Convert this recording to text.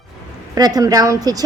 પ્રથમ રાઉન્ડથી.